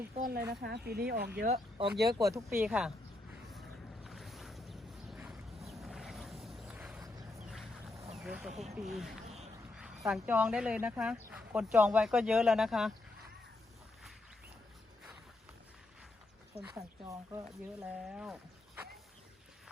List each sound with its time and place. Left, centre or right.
0.1 s speech: right
1.4 s speech: right
2.1 s speech: centre
4.0 s boat: centre
7.3 s a sound: centre
8.1 s speech: centre
9.2 s a sound: right
9.7 s speech: centre
16.6 s speech: centre